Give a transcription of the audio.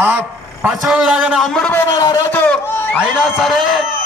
పశువులాగానే అమ్ముడు పోయినాడు ఆ రోజు. అయినా సరే.